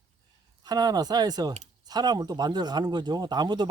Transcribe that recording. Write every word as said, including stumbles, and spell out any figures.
하나하나 쌓여서 사람을 또 만들어 가는 거죠. 나무도.